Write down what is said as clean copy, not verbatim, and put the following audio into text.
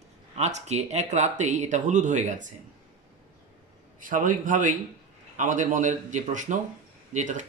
আজকে এক রাতেই এটা হলুদ হয়ে গেছে। স্বাভাবিকভাবেই আমাদের মনের যে প্রশ্ন, যে এটা